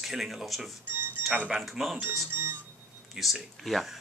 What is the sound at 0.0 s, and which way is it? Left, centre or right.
Speech, centre.